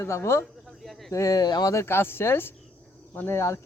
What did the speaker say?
যাবো। আমাদের কাজ শেষ, মানে আর।